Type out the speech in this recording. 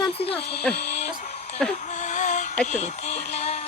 আইতো না।